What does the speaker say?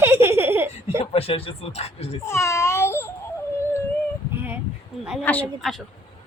পাশে এসে চুপ করে রয়েছে। হ্যাঁ। আসো আসো।